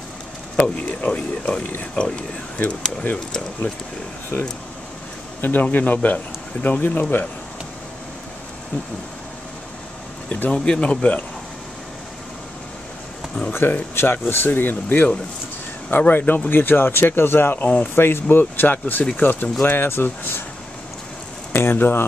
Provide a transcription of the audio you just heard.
Oh yeah, oh yeah, oh yeah, oh yeah. Here we go, here we go. Look at this. See? It don't get no better. It don't get no better. Mm-mm. It don't get no better. Okay, Chocolate City in the building. All right, don't forget, y'all, check us out on Facebook, Chocolate City Custom Glasses. And